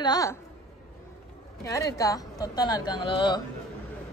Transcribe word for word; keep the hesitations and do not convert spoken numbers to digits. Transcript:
யார் இருக்கா? தொத்தாலாம் இருக்காங்களோ?